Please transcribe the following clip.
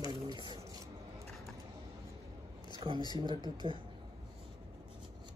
इसको हम इसी में रख देते हैं।